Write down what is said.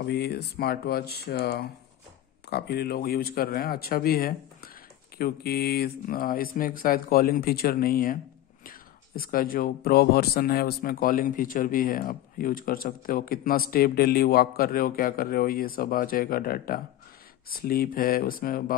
अभी smart watch काफ़ी लोग यूज कर रहे हैं, अच्छा भी है क्योंकि इसमें शायद कॉलिंग फीचर नहीं है। इसका जो प्रो वर्जन है उसमें कॉलिंग फीचर भी है, आप यूज कर सकते हो। कितना step daily walk कर रहे हो, क्या कर रहे हो, ये सब आ जाएगा डाटा। स्लीप है उसमें।